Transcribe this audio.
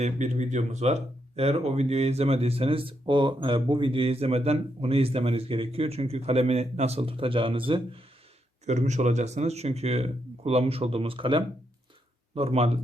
Bir videomuz var. Eğer o videoyu izlemediyseniz bu videoyu izlemeden onu izlemeniz gerekiyor. Çünkü kalemi nasıl tutacağınızı görmüş olacaksınız. Çünkü kullanmış olduğumuz kalem normal.